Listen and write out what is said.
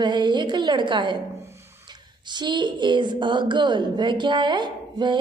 वह एक लड़का है। She is a girl, वह क्या है? वह